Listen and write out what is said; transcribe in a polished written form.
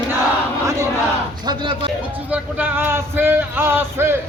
স্বাধীনতা মুক্তিযোদ্ধার কোটা আছে, আছে।